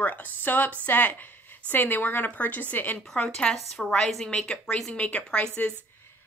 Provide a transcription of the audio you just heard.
Were so upset, saying they weren't going to purchase it in protest for raising makeup prices.